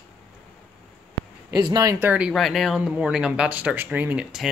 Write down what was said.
It's 9:30 right now in the morning. I'm about to start streaming at 10.